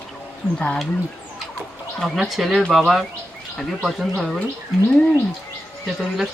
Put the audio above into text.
দারুণ। আপনার ছেলের বাবার আজকে পছন্দ হবে বলুন? হুম। তেতো দিলে।